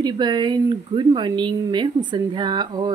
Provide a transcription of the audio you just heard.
Everyone, good morning. मैं हूं संध्या और।